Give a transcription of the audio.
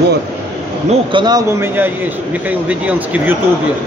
Вот. Ну, канал у меня есть, Михаил Веденский в Ютубе.